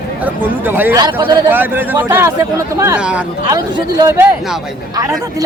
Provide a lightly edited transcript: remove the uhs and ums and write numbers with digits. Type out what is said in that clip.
আরে কোনটা ভাই? আর কত কথা আছে কোনো তোমার? না, আরো 200 দিলে হবে? না ভাই, না। 8000 দিলে।